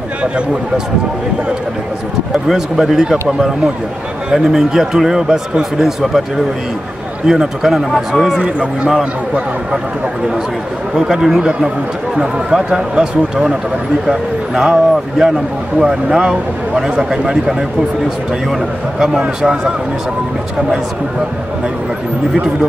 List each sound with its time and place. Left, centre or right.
2.3 s speech: centre
7.2 s a man's voice: centre
8.4 s speech: centre
11.0 s speech: centre